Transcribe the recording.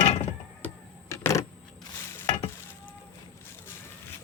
(no speech)